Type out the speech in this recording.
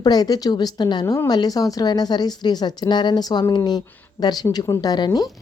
ఇప్పుడైతే చూపిస్తున్నాను. మళ్ళీ సంవత్సరం అయినా సరే శ్రీ సత్యనారాయణ స్వామిని దర్శించుకుంటారని.